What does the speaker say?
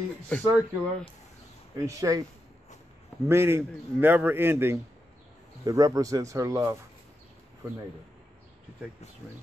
Circular in shape, meaning never ending, that represents her love for Nader. You take this ring.